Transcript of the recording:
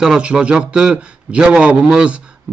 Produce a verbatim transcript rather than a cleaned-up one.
Açılacaktı. Cevabımız.